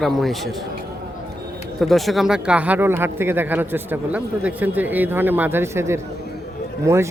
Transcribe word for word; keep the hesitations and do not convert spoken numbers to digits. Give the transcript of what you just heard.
মহিষের। তো দর্শক, আমরা কাহারোল হাট থেকে দেখানোর চেষ্টা করলাম। তো দেখছেন যে এই ধরনের মাঝারি সাইজের মহিষ।